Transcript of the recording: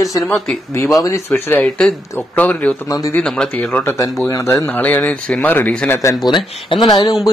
Cinema Deepavali സ്പെഷ്യലായിട്ട് October 21-ാം തീയതി നമ്മളെ തിയേറ്ററിലോട്ട് എത്താൻ പോവുകയാണ്. അതായത് നാളെയാണ് ഈ സിനിമ റിലീസിന് എത്താൻ പോകുന്നത്. എന്നാൽ അതിനു മുമ്പ്